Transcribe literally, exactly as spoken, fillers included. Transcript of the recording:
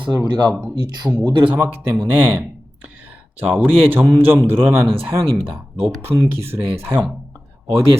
우리가 이 주 모델을 삼았기 때문에 자, 우리의 점점 늘어나는 사용입니다. 높은 기술의 사용. 어디에?